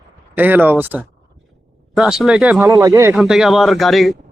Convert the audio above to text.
এই হলো অবস্থা। তো আসলে এটাই ভালো লাগে। এখান থেকে আবার গাড়ি।